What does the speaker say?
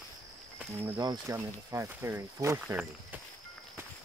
And the dogs got me up at 5:30, 4:30.